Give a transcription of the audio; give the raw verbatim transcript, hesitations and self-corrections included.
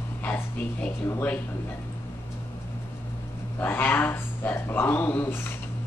has to be taken away from them. The house that belongs.